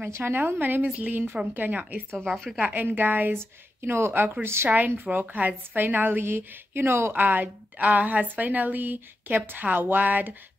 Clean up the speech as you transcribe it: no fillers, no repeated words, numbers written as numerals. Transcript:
My channel. My name is Lynn from Kenya, East of Africa, and guys, you know, Chrisean Rock has finally, has finally kept her word.